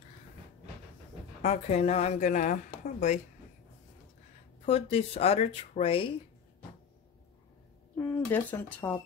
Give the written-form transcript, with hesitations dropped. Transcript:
Okay, now I'm gonna, oh boy, put this other tray just on top.